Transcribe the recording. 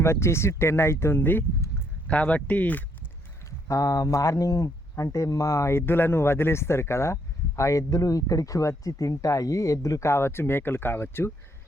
వచ్చేసి 10 అవుతుంది. కాబట్టి మార్నింగ్ అంటే మా ఎద్దులను వదిలేస్తారు కదా, ఆ ఎద్దులు ఇక్కడికి వచ్చి తింటాయి. ఎద్దులు కావచ్చు, మేకలు కావచ్చు.